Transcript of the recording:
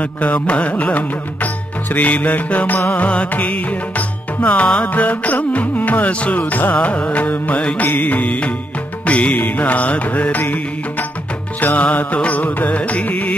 Kamalam ശ്രീലകമാക്കിയ നാദബ്രഹ്മസുധാമയി വീണാധരി ശാതോദരി.